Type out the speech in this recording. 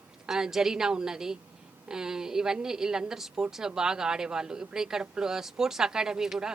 జరీనా ఉన్నది. ఇవన్నీ వీళ్ళందరూ స్పోర్ట్స్ బాగా ఆడేవాళ్ళు. ఇప్పుడు ఇక్కడ స్పోర్ట్స్ అకాడమీ కూడా.